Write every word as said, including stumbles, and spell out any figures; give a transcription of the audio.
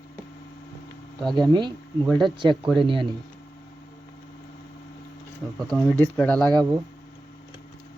তো আগে আমি মোবাইলটা চেক করে নিয়ে নিই। তো প্রথমে আমি ডিসপ্লেটা লাগাবো।